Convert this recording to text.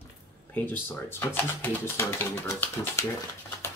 Page of Swords. What's this Page of Swords in reverse, please, Spirit?